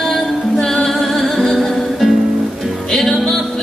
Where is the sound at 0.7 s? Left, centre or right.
Centre.